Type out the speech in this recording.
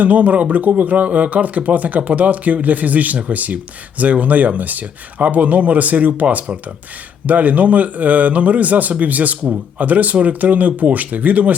Номер облікової картки платника податків для фізичних осіб за його наявності, або номер серію паспорта. Далі номери засобів зв'язку, адресу електронної пошти, відомості.